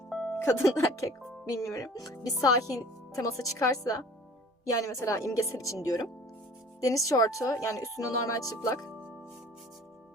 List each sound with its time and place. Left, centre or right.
0.1 s music: centre
0.4 s speech: left
0.8 s speech: left
1.7 s speech: left
3.2 s speech: left
4.8 s speech: left